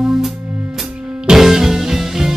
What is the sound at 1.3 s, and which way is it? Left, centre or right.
Music, centre.